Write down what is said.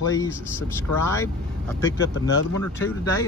Please subscribe. I picked up another one or two today.